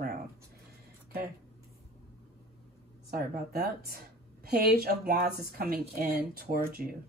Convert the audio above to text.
Around. Okay. Sorry about that. Page of Wands is coming in towards you.